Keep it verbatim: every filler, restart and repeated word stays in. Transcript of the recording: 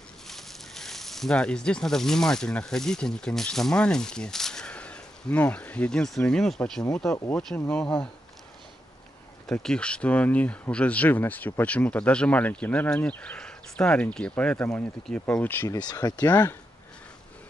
Да, и здесь надо внимательно ходить. Они, конечно, маленькие. Но единственный минус, почему-то очень много таких, что они уже с живностью. Почему-то, даже маленькие. Наверное, они старенькие, поэтому они такие получились. Хотя...